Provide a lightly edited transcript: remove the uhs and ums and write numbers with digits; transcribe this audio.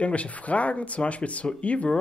Irgendwelche Fragen, zum Beispiel zur E-World.